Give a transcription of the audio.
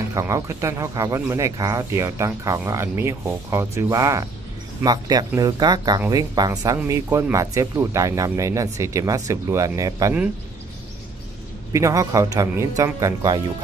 ၶၢဝ်ႇငၢဝ်းၶိုၵ်ႉတွၼ်းႁဝ်းၶႃႈ ဝၼ်းမိူဝ်ႈၼႆႉၶႃႈ တေဢဝ်တင်းၶၢဝ်ႇငၢဝ်းဢၼ်မီးႁူဝ်ၶေႃႈၸိုဝ်ႈဝႃႈ မၢၵ်ႇတႅၵ်ႇၼိူဝ်ၵႃးၵၢင်ဝဵင်းပၢင်သၢင်း မီးၵူၼ်းမၢတ်ႇၸဵပ်းလူႉတၢႆၼမ်ၼႆၼၼ်ႉသေ တေမႃးသိုပ်ႇလူၼႄပၼ် ပီႈၼွင်ႉႁဝ်းၶဝ် ထွမ်ႇငိၼ်းၸွမ်းၵၼ်ၵႂႃႇယူႇၶႃႈ။